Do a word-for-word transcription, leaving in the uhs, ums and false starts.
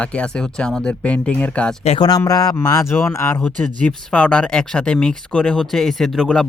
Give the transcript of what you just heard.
বাকি আছে হচ্ছে আমাদের পেন্টিং এর কাজ। এখন আমরা মাজন আর হচ্ছে জিপস পাউডার একসাথে মিক্স করে হচ্ছে এই ছিদ্রগুলা।